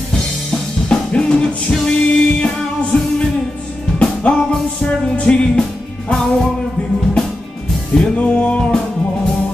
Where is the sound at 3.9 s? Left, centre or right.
Left.